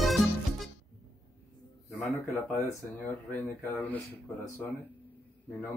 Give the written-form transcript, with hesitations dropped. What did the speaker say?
Hermano, que la paz del Señor reine en cada uno de sus corazones. Mi nombre